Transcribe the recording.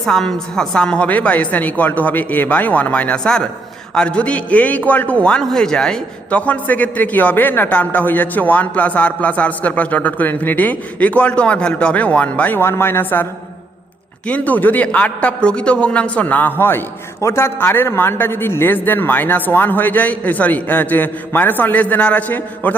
সাম হবে বা S N equal to হবে a by one minus r। আর যদি এ equal to one হয়ে যায়, তখন সেক্ষেত্রে কী হবে না, টার্মটা হয়ে যাচ্ছে one plus r plus r square plus dot dot করে infinity, equal to আমার ভ্যালুটা হবে one by one minus r। কিন্তু যদি আরটা প্রকৃত ভগ্নাংশ না হয়, অর্থাৎ আর এর মানটা যদি less than -1 হয়ে যায়, sorry, -1 less than r আছে, অর্থাৎ।